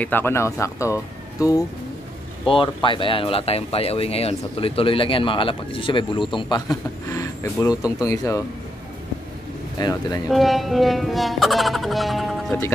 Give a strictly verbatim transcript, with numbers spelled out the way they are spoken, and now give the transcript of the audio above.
Kita ko na, oh, sakto. two, four, five. Ayan, wala tayong fly away ngayon. So tuloy-tuloy lang yan mga kalapatids. Isa may bulutong pa. May bulutong tong isa, oh. Ayan, oh, tinan nyo. So,